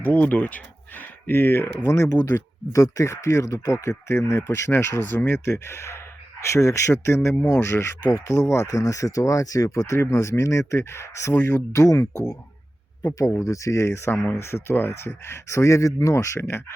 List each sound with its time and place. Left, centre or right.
0.0 s speech: left
2.3 s speech: left
7.3 s speech: left
7.6 s speech: left
8.6 s speech: left